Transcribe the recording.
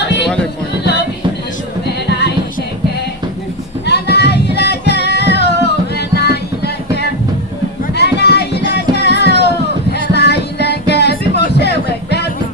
Ẹ̀là ìlẹ̀kẹ̀ o, ẹ̀là ìlẹ̀kẹ̀, ẹ̀là ìlẹ̀kẹ̀ o, ẹ̀là ìlẹ̀kẹ̀, bí mo ṣe wẹ̀gbẹ́ mi.